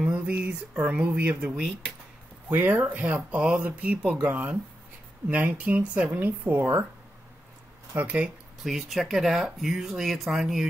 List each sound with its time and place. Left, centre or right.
0.1 s speech: right
2.5 s speech: right
7.9 s speech: right
8.6 s speech: centre